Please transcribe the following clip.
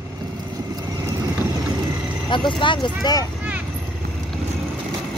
Bagus-bagus, Dek.